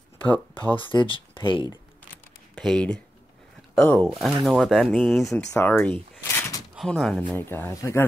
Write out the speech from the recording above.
Postage paid. Paid. Oh, I don't know what that means. I'm sorry. Hold on a minute, guys. I gotta.